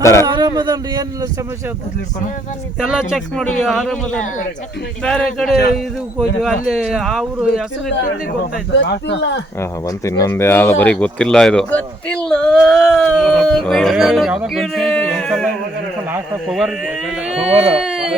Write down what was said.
ಆರಾಮದನ್ರಿ, ಏನಿಲ್ಲ ಸಮಸ್ಯೆ ಅಂತ. ಎಲ್ಲ ಚೆಕ್ ಮಾಡಿದ್ವಿ, ಆರಾಮದನ್ರಿ. ಬೇರೆ ಕಡೆ ಇದು ಹೋದ್ವಿ, ಅಲ್ಲಿ ಆ ಊರು ಹೆಸರು ಇಟ್ಟಿದ್ದು ಗೊತ್ತಾಯ್ತು. ಬಂತು ಇನ್ನೊಂದು ಯಾವ್ದು ಬರೀ ಗೊತ್ತಿಲ್ಲ ಇದು. ಗೊತ್ತಿಲ್ಲ.